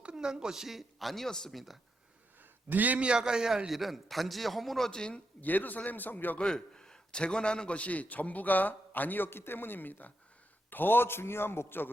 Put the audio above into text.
끝난 것이 아니었습니다. 느헤미야가 해야 할 일은 단지 허물어진 예루살렘 성벽을 재건하는 것이 전부가 아니었기 때문입니다. 더 중요한 목적은